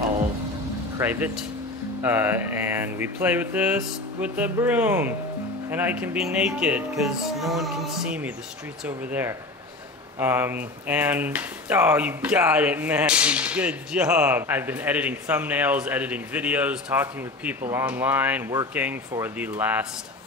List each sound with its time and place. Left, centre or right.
0.9 s mantra: centre
5.7 s speech: centre
8.8 s mantra: centre
10.1 s speech: centre